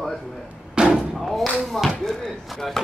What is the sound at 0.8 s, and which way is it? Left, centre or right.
Slam, right.